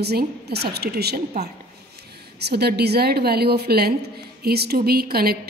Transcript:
Using the substitution part. So the desired value of length is to be connected.